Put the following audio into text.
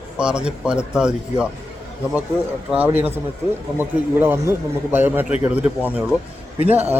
പറഞ്ഞ് പരത്താതിരിക്കുക. നമുക്ക് ട്രാവൽ ചെയ്യുന്ന സമയത്ത് നമുക്ക് ഇവിടെ വന്ന് നമുക്ക് ബയോമെട്രിക് എടുത്തിട്ട് പോകാന്നേ ഉള്ളൂ. പിന്നെ.